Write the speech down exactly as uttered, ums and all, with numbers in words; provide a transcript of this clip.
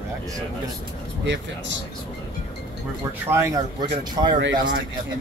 Correct. So we're gonna, If it's We're, we're trying our we're gonna try our best to right on get them.